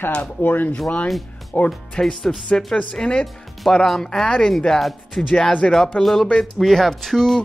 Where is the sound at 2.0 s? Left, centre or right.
Centre.